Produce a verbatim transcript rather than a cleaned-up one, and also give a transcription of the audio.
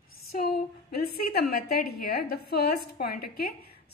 So we'll see the method here, the first point, okay.